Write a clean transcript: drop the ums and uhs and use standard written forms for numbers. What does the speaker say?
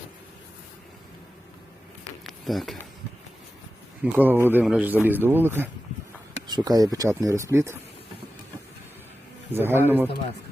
Так. Микола Володимирович заліз до вулика, шукає печатний розплід. В загальному.